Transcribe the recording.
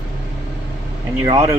And your auto